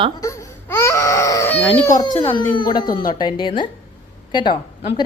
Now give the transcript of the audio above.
ഞാൻ കുറച്ച് നന്ദിയും കൂടെ തിന്നോട്ടെ എന്റെ കേട്ടോ. നമുക്ക്.